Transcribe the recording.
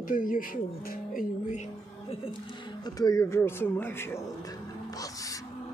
In your field, anyway. А то your birth in my field. Pass.